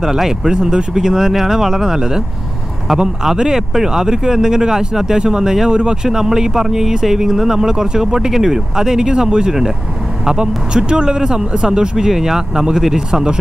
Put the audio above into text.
മാത്രമല്ല, എപ്പോഴും സന്തോഷിപ്പിക്കുന്നത് തന്നെയാണ് വളരെ നല്ലത്. അപ്പം അവർ എപ്പോഴും അവർക്ക് എന്തെങ്കിലും ഒരു കാശിന് അത്യാവശ്യം വന്നു കഴിഞ്ഞാൽ ഒരു പക്ഷേ നമ്മൾ ഈ പറഞ്ഞ ഈ സേവിങ്ങിൽ നിന്ന് നമ്മൾ കുറച്ചൊക്കെ പൊട്ടിക്കേണ്ടി വരും. അതെനിക്കും സംഭവിച്ചിട്ടുണ്ട്. അപ്പം ചുറ്റുമുള്ളവരെ സന്തോഷിപ്പിച്ച് കഴിഞ്ഞാൽ നമുക്ക് തിരിച്ച് സന്തോഷം.